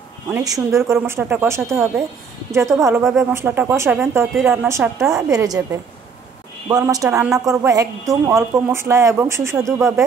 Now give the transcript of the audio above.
অনেক সুন্দর করে মশলাটা কষাতে হবে। যত ভালোভাবে মশলাটা কষাবেন ততই রান্নার স্বাদটা বেড়ে যাবে। বোয়াল মাছটা রান্না করব একদম অল্প মশলা এবং সুস্বাদুভাবে।